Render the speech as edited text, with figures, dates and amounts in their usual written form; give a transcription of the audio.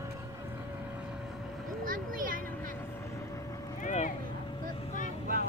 Luckily, I know how to swim. Hello.